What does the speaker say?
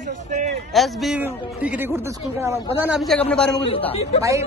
SB Tikri Khurd school का नाम बता ना अभिषेक, अपने बारे में कुछ बता। भाई।